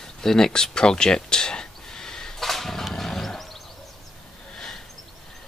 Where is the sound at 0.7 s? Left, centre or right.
Centre.